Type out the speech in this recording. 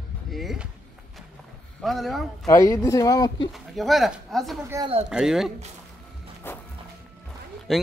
Sí. ¿Dónde le vamos? Ahí dice mamá aquí. Aquí afuera. Ah, sí, porque ya la... Ahí ve.